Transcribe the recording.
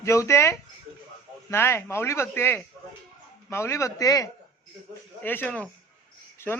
जेवते नाही, माऊली बघते, माऊली बघते. ए सोनू, सोनू.